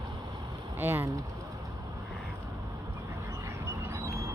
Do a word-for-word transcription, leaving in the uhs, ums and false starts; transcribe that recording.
Ayan.